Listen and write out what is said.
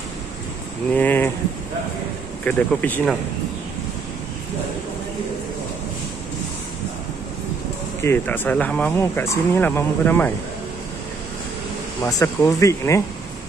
Ni kedai kopi Cina. Okey, tak salah mamu kat sini lah mamu kena mai. Masa COVID ni.